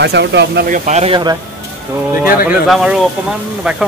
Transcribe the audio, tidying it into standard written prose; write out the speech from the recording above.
চাবতো আপোনালোকে পাই থাকে সদায়। তো আগলৈ যাম আৰু অকণমান বাইকখন।